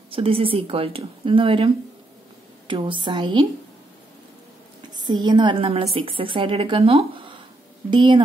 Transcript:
So this is equal to എന്ന് വരും 2 sign C എന്ന് പറയുന്നത് നമ്മൾ 6x ആയിട്ട് എടുക്കുന്നു, ഡി എന്ന്.